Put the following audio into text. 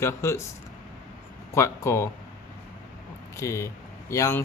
GHz quad core. Okey, yang